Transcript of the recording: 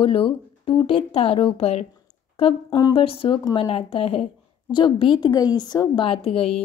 बोलो टूटे तारों पर कब अंबर शोक मनाता है, जो बीत गई सो बात गई।